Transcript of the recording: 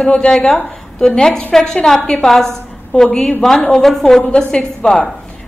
हो जाएगा। तो नेक्स्ट फ्रैक्शन आपके पास होगी 1/4 to the 6th power.